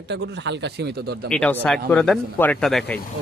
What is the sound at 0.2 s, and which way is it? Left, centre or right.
Speech, right.